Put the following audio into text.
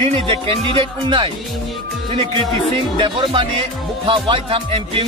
Chini je candidate wngnai, chini Kriti Singh Debbarmani bupha waitham MP.